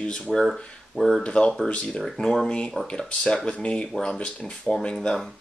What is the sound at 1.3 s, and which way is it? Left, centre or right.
Speech, centre.